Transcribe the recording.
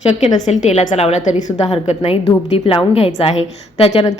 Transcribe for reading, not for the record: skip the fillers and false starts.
शक्य नसेल तेलाचा लावला तरीसुद्धा हरकत नाही. धूप दीप लावून घ्यायचा आहे. त्याच्यानंतर.